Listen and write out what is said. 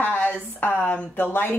Has the lighting.